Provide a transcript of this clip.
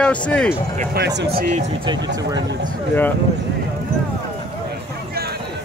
They plant some seeds, we take it to where it needs. Yeah.